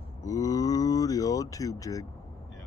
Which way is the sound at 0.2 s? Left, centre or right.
Centre.